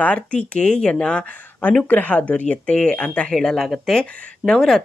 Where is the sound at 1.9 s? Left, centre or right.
Left.